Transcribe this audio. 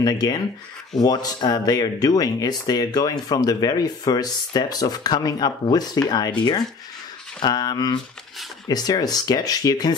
And again, what they are doing is they are going from the very first steps of coming up with the idea. Is there a sketch? You can